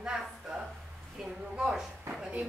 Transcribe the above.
Nască din Lugoj, în